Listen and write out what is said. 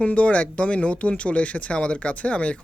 সুন্দর, একদমই নতুন চলে এসেছে আমাদের কাছে। আমি এখন।